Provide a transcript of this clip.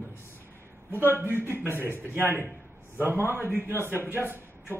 Bu da büyüklük meselesidir. Yani zaman ve büyüklüğü nasıl yapacağız? Çok